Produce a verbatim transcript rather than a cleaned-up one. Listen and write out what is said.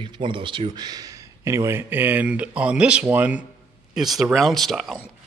One of those two. Anyway, and on this one, it's the round style.